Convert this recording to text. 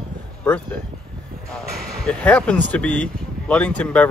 birthday. It happens to be Ludington